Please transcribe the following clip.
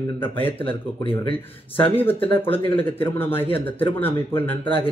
என்கின்ற பயத்தில் இருக்கக்கூடியவர்கள், சமீபத்தில் குழந்தைகளுக்கு திருமணமாகி அந்த திருமண அமைப்புகள் நன்றாக